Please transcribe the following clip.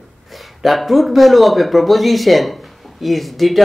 The truth value of a proposition is determined.